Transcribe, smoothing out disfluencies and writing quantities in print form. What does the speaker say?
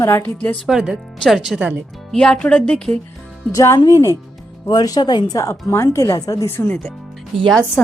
मराठीतले स्पर्धक चर्चेत आले. या आठवड्यात देखील जान्हवीने वर्षाताईंचा अपमान केल्याचं दिसून येते. याच.